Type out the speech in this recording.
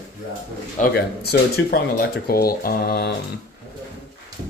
Okay, so two-prong electrical.